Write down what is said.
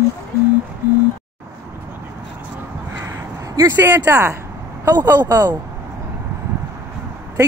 You're Santa. Ho, ho, ho.